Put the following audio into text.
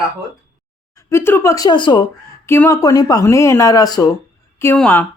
आहोत. पितृपक्ष असो किंवा कोणी पाहुणे येणार असो किंवा.